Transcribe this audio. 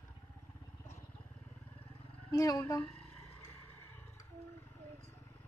Ne ulang.